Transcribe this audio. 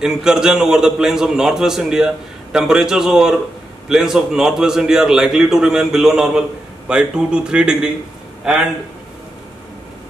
Incursion over the plains of northwest India. Temperatures over plains of northwest India are likely to remain below normal by 2 to 3 degree, and